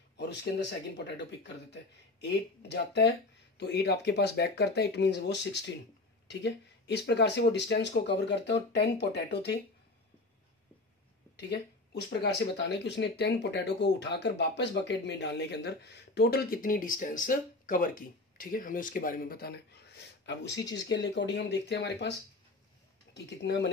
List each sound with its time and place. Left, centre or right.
0.2 s speech: left
11.3 s speech: left
23.1 s speech: left